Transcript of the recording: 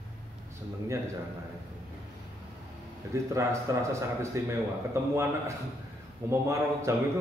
Senengnya di sana itu. Jadi terasa sangat istimewa. Ketemu anak ngomong 2 jam itu.